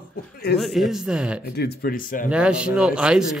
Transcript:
What is that? That dude's pretty sad. National Ice